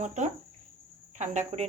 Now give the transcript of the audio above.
মতো ঠান্ডা করে।